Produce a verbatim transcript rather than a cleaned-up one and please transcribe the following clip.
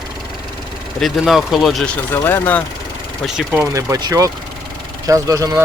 Рідина охолоджуюча зелена, почти повний бачок. Зараз должен у нас.